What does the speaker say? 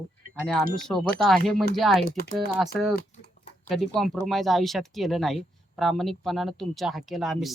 आणि आम्ही सोबत आहे म्हणजे आहे. तिथं असं कधी कॉम्प्रोमाइज आयुष्यात केलं नाही. प्रामाणिकपणानं तुमच्या हाकेला आम्ही.